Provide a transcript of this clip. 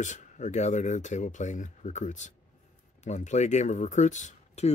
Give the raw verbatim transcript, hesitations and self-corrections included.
Are gathered at a table playing Recruits. One, play a game of Recruits. Two,